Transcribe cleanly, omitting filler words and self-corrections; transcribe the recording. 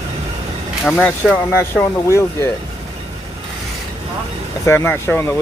I'm not showing the wheels yet. Huh? I said I'm not showing the